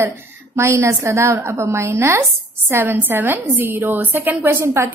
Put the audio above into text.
மைனஸ்ல தான் வரும். அப்ப -770. செகண்ட் கொஸ்டின் பார்க்கலாம்.